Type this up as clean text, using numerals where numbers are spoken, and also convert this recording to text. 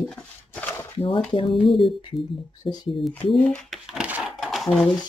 On aura terminé le pull. Donc ça c'est le dos. Alors ici,